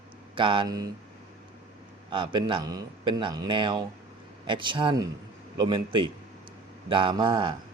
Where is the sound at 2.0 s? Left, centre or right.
Right.